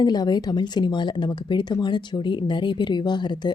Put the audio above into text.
தமிழ் சினிமால நமக்கு பிடித்தமான ஜோடி நிறைய பேர் விவாகரத்து.